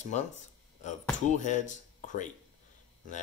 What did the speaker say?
Month of Toolheadz Crate. And